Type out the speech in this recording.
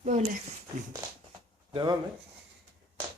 Böyle. Devam et.